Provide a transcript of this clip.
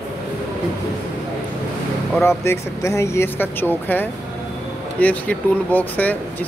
और आप देख सकते हैं ये इसका चौक है, ये इसकी टूल बॉक्स है।